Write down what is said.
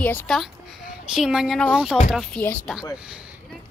Fiesta. Sí, mañana vamos a otra fiesta.